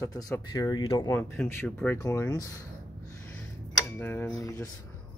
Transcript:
Set this up here. You don't want to pinch your brake lines. And then you just